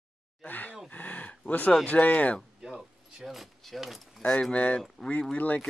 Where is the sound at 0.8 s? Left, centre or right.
Left.